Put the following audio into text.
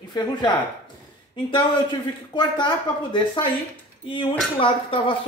enferrujado. Então eu tive que cortar para poder sair, e o único lado que estava